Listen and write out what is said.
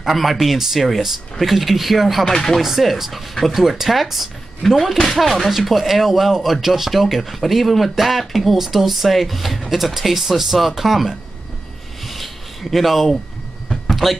Am I being serious? Because you can hear how my voice is. But through a text, no one can tell unless you put AOL or just joking. But even with that, people will still say it's a tasteless comment. You know, like.